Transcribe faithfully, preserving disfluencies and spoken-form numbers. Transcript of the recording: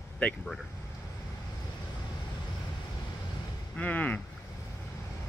Bacon burger. Mmm.